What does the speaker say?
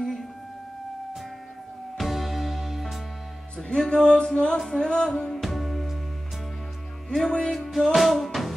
So here goes nothing. Here we go.